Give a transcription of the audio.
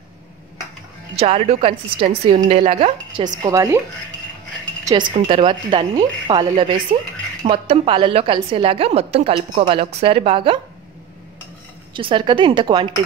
జారుడు కన్సిస్టెన్సీ ఉండేలాగా చేసుకోవాలి. చేసుకున్న తర్వాత దాన్ని పాలల్లో వేసి మొత్తం పాలల్లో కలిసేలాగా మొత్తం కలుపుకోవాలి ఒకసారి బాగా. చూసారు కదా, ఇంత క్వాంటిటీ.